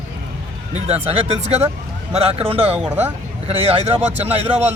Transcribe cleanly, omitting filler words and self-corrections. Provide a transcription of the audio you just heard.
నీకు దాని సంగతి తెలుసు కదా. మరి అక్కడ ఉండకూడదా? ఇక్కడ హైదరాబాద్, చిన్న హైదరాబాద్.